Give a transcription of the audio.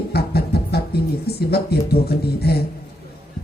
ปัดปัดปัดปัดปีนี้คือสิมาเตรียมตัวกันดีแท้